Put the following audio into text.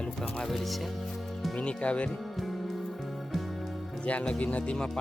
તાલુકામાં આવેલી છે મિની કાવેરી. જ્યાં લગી નદીમાં.